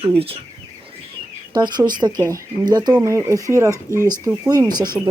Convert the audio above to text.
Так що ось таке. Для того ми в ефірах і спілкуємося, щоб.